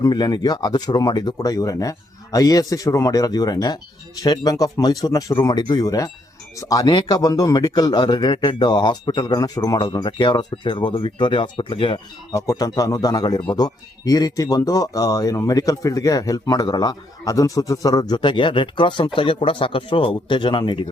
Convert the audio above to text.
Mill ಏನಿದೆಯೋ ಅದು ಶುರು ಮಾಡಿದ್ದು ಕೂಡ ಇವರೇನೆ. IASC ಶುರು ಮಾಡಿರೋದು ಇವರೇನೆ. State bank of ಮೈಸೂರನ್ನ ಶುರು ಮಾಡಿದ್ದು ಇವರೇ. ಅನೇಕ ಬಂದು ಮೆಡಿಕಲ್ ರಿಲೇಟೆಡ್ ಹಾಸ್ಪಿಟಲ್ಗಳನ್ನ ಶುರು ಮಾಡೋದು ಅಂದ್ರೆ KR hospital ಇರ್ಬೋದು, ವಿಕ್ಟೋರಿಯಾ ಹಾಸ್ಪಿಟಲ್ಗೆ ಕೊಟ್ಟಂತ ಅನುದಾನಗಳಿರ್ಬೋದು. ಈ ರೀತಿ ಬಂದು ಏನು ಮೆಡಿಕಲ್ ಫೀಲ್ಡ್ಗೆ ಹೆಲ್ಪ್ ಮಾಡಿದ್ರಲ್ಲ, ಅದನ್ನು ಸೂಚಿಸೋದ್ರ ಜೊತೆಗೆ ರೆಡ್ ಕ್ರಾಸ್ ಸಂಸ್ಥೆಗೆ ಕೂಡ ಸಾಕಷ್ಟು ಉತ್ತೇಜನ ನೀಡಿದ್ರು.